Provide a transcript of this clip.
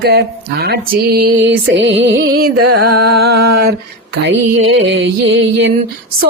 ஆட்சி செய்தார். கைகேயியின்.